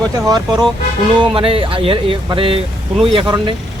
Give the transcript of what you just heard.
বছর হওয়ার পরও কোনো মানে কোনো ইয়ে কারণে।